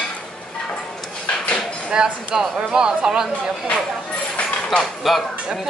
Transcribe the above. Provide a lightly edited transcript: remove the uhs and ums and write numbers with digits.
내가 진짜 얼마나 잘하는지 옆에서. 딱, 나.